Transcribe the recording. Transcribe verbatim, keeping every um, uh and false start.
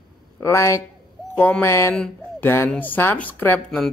like, komen, dan subscribe.